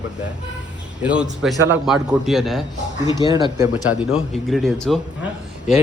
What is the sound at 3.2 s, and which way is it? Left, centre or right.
Speech, centre.